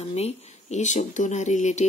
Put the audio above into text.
સામે એ શબ્દોના રિલેટેડ.